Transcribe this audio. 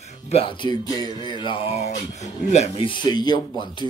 About to get it on. Let me see you 1, 2.